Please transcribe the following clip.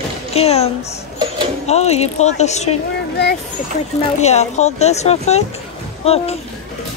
Gams. Oh, you pulled the string. This, it's like melted. Yeah, hold this real quick. Look.